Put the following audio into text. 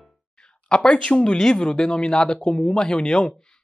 A parte 1 do livro, denominada como Uma Reunião,